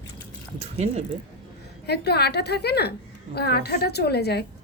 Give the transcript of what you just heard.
ধুয়ে নেবে। একটু আটা থাকে না, ওই আঠাটা চলে যায়।